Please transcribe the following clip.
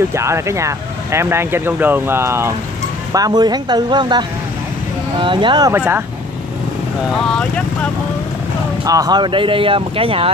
Chợ này cả nhà. Em đang trên con đường 30 tháng 4 phải không ta? Nhớ không bà xã? Chắc 30. Thôi mình đi đi một cái nhà.